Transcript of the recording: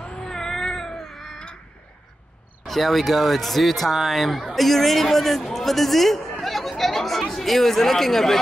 Here we go, it's zoo time. Are you ready for the zoo? He was looking a bit